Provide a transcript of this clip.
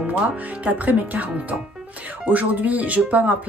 Moi qu'après mes 40 ans. Aujourd'hui, je peins un